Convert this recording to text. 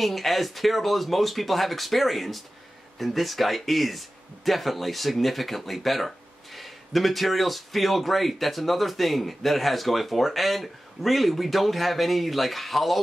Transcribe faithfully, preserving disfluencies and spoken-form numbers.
As terrible as most people have experienced, then this guy is definitely significantly better. The materials feel great. That's another thing that it has going for it. And really, we don't have any like hollow